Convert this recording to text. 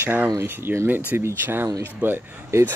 Challenged. You're meant to be challenged, but it's